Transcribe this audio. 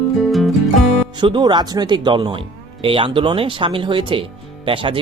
শুধু রাজনৈতিক দল নয়, এই আন্দোলনে সামিল হয়েছে পেশাজীবী।